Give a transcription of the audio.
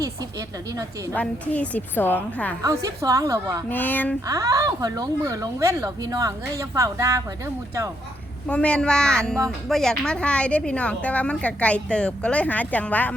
ที่ 11แล้วดิเนาะเจเนาะ วันที่ 12 ค่ะ เอา12แล้วบ่ แมน อ้าวข่อยหลงมือหลงเว้นเหรอพี่น้องเอ้ยอย่าเฝ้าด่าข่อยเด้อหมู่เจ้า บ่แมนว่าอั่น บ่ บ่อยากมาทายได้พี่น้อง แต่ว่ามันก็ไกลเติบก็เลยหาจังหวะ